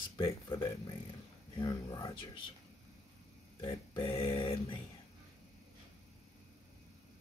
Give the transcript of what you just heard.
Respect for that man, Aaron Rodgers. That bad man.